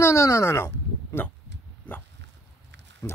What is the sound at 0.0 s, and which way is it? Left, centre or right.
Speech, left.